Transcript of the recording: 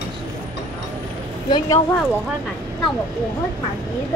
园游会我会买，那我会买别的。